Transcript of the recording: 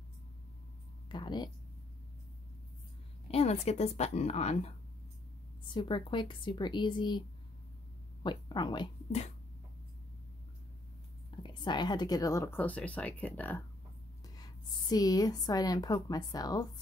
Got it. And let's get this button on. Super quick, super easy. Wait, wrong way. Okay, sorry, I had to get it a little closer so I could see, so I didn't poke myself.